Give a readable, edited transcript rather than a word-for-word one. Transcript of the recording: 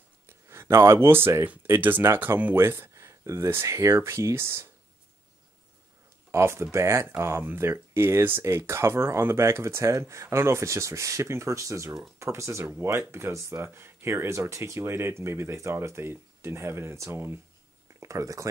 Now, I will say, it does not come with this hair piece off the bat. There is a cover on the back of its head. I don't know if it's just for shipping purposes or what, because the hair is articulated. Maybe they thought if they didn't have it in its own part of the